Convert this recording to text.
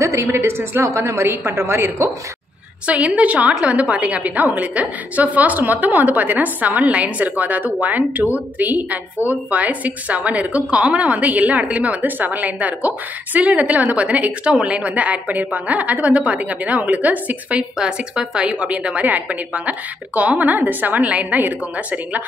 3 metre டிஸ்டன்ஸ்லாம் உட்காந்து நம்ம read பண்ணுற மாதிரி இருக்கும். ஸோ இந்த சார்ட்டில் வந்து பார்த்தீங்க அப்படின்னா உங்களுக்கு ஸோ ஃபர்ஸ்ட் மொத்தமாக வந்து பார்த்தீங்கன்னா 7 லைன்ஸ் இருக்கும். அதாவது 1 2 3 and 4 5 6 7 இருக்கும். காமனாக வந்து எல்லா இடத்துலையுமே வந்து 7 லைன் தான் இருக்கும். சில இடத்துல வந்து பார்த்தீங்கன்னா extra 1 line வந்து ஆட் பண்ணியிருப்பாங்க. அது வந்து பார்த்தீங்க அப்படின்னா உங்களுக்கு 6 5 6 5 5 அப்படின்ற மாதிரி ஆட் பண்ணியிருப்பாங்க. பட் காமனாக இந்த 7 லைன் தான் இருக்குங்க, சரிங்களா?